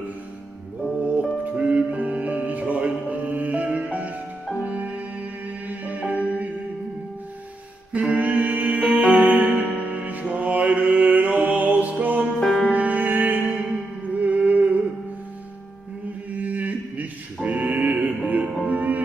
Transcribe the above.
Lockte mich ein Irrlicht hin. Wie ich einen Ausgang finde, liegt nicht schwer mir.